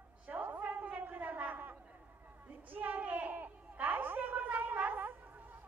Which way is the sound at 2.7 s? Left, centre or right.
Right.